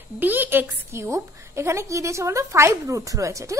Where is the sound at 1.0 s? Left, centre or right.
Right.